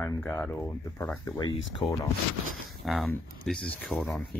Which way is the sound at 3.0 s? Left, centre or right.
Centre.